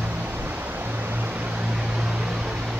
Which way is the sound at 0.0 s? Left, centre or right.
Right.